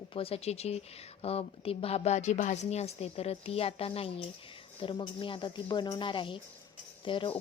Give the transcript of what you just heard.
उपवासाची जी ती भाजी भाजणी असते तर ती आता नाही आहे, तर मग मी आता ती बनवणार आहे. तर.